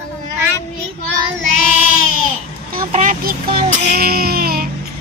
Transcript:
Comprar picolé. Comprar picolé.